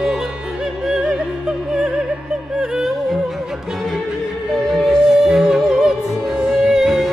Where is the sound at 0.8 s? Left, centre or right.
Centre.